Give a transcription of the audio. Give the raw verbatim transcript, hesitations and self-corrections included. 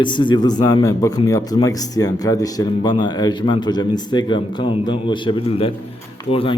Ücretsiz yıldızname bakımı yaptırmak isteyen kardeşlerim bana Ercüment Hocam Instagram kanalından ulaşabilirler. Oradan.